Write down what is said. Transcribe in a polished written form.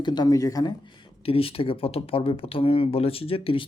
কিন্তু আমি যেখানে 30 থেকে প্রথম পর্বে প্রথমে আমি বলেছি যে 30।